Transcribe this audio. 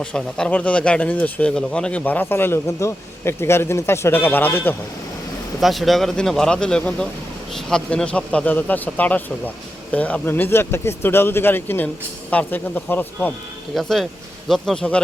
হয় না। তারপর দাদা গাড়িটা নিজে শুয়ে গেল। অনেকে ভাড়া চালাইলেও কিন্তু একটি গাড়ি দিনে 400 টাকা ভাড়া দিতে হয়। তো 400 টাকা করে দিনে ভাড়া দিলেও কিন্তু 7 দিনে সপ্তাহ দেওয়া যায় 400 800 টাকা। তো আপনি নিজে একটা কিস্তিটা যদি গাড়ি কিনেন তার থেকে কিন্তু খরচ কম, ঠিক আছে? যত্ন সহকারে।